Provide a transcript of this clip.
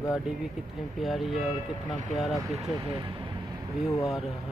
गाड़ी भी कितनी प्यारी है और कितना प्यारा पीछे से व्यू आ रहा है।